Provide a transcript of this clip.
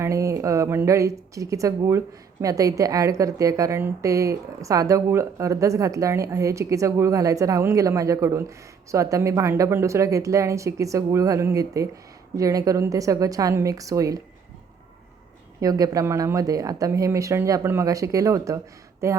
आणि मंडळी, चिकीचं गूळ मी आता इथे ॲड करते, कारण ते साधं गूळ अर्धच घातलं आणि हे चिकीचं गूळ घालायचं राहून गेलं माझ्याकडून. सो आता मी भांडं पण दुसरं घेतलं आहे आणि चिकीचं गूळ घालून घेते, जेणेकरून ते सगळं छान मिक्स होईल योग्य प्रमाणामध्ये. आता मी हे मिश्रण जे आपण मगाशी केलं होतं ते.